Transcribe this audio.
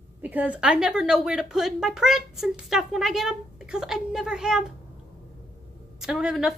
Because I never know where to put my prints and stuff when I get them, because I don't have enough.